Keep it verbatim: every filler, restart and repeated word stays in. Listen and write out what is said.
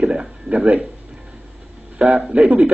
كده يعني جرايه. فلقيته بيتكلم.